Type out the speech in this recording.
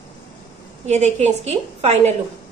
ये देखें इसकी फाइनल लुक।